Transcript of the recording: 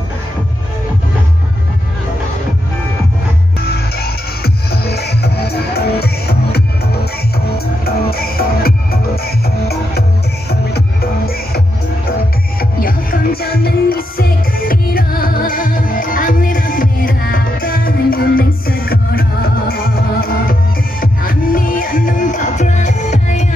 Ya kancane isih gembira, anirap-nirap banyu ning segara. Andi numpak.